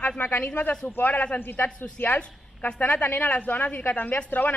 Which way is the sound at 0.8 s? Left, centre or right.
Left.